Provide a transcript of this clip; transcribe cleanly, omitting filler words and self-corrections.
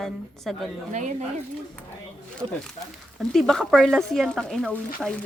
Sa ganyan. Ayan, ayan, ayan. Auntie, baka perlas yan. Tang ina, uwi na tayo.